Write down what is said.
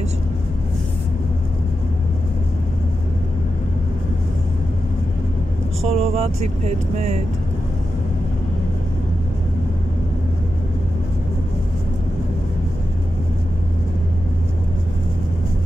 Խորովածի փետ մետ։